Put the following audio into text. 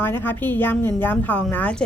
นะคะ พี่ย่ามเงินย่ามทองนะ